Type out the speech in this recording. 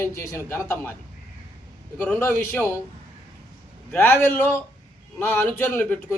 చేసిన ఘనత మాది. ఇక రెండో విషయం, గ్రావెల్లో నా అనుచరులను పెట్టుకుని.